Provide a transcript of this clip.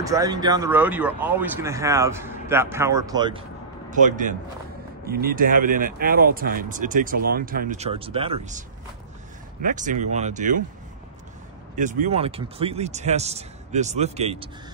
Driving down the road, you are always going to have that power plug plugged in. You need to have it in at all times. It takes a long time to charge the batteries. Next thing we want to do is we want to completely test this liftgate.